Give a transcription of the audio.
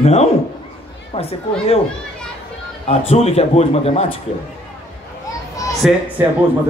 Não? Mas você correu. A Julie, que é boa de matemática? Você é boa de matemática?